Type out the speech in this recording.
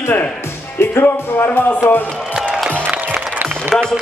И громко ворвался он в нашу.